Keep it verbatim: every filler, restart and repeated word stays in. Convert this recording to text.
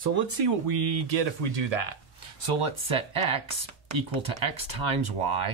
So let's see what we get if we do that. So let's set x equal to x times y.